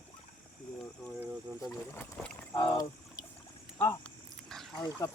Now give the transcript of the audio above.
ఇది ఒకటి ఉంటుంది చూడు.